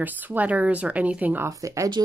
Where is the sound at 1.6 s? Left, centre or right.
Right.